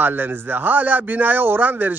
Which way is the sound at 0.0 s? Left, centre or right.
Centre.